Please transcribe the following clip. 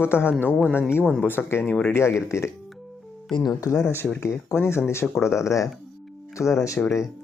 ಸ್ವತಃ ನೋವನ್ನು ನೀವು ಅನುಭವಿಸೋಕ್ಕೆ ನೀವು ರೆಡಿಯಾಗಿರ್ತೀರಿ. ಇನ್ನು ತುಲಾರಾಶಿಯವರಿಗೆ ಕೊನೆಯ ಸಂದೇಶ ಕೊಡೋದಾದರೆ, ತುಲಾರಾಶಿಯವರೇ,